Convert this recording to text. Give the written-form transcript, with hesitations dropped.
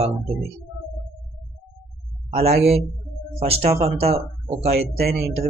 బాగుంటుంది. అలాగే first half అంతా ఒక ఎత్తైన ఇంటర్.